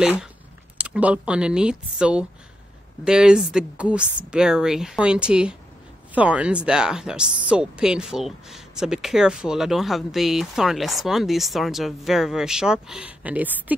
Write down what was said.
Bulb underneath. So there's the gooseberry, pointy thorns there. They're so painful, so be careful. I don't have the thornless one. These thorns are very, very sharp and they stick.